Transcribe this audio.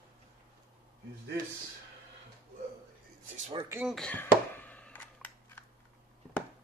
Is this working?